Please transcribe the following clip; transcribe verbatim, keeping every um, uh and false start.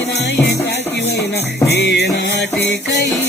ఏకాకివైనా ఏనాటికైనా.